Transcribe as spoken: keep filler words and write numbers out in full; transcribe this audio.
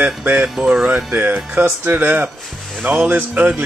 That bad boy right there, custard apple, and all this ugly.